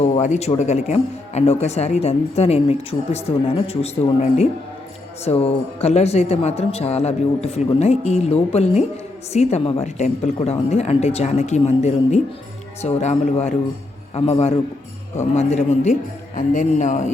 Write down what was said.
అది చూడగలిగాం. అండ్ ఒకసారి ఇదంతా నేను మీకు చూపిస్తూ ఉన్నాను, చూస్తూ ఉండండి. సో కలర్స్ అయితే మాత్రం చాలా బ్యూటిఫుల్గా ఉన్నాయి. ఈ లోపలనే సీతమ్మవారి టెంపుల్ కూడా ఉంది, అంటే జానకి మందిర్ ఉంది. సో రాముల వారు అమ్మవారు మందిరం ఉంది. And then